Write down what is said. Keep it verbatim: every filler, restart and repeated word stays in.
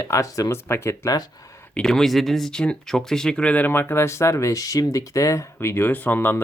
Açtığımız paketler. Videomu izlediğiniz için çok teşekkür ederim arkadaşlar ve şimdiki de videoyu sonlandırıyorum.